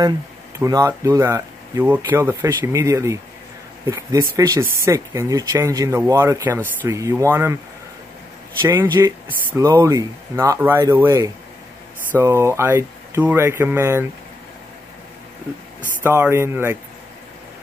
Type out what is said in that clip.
Do not do that. You will kill the fish immediately. This fish is sick and you're changing the water chemistry. You want them change it slowly, not right away. So I do recommend starting like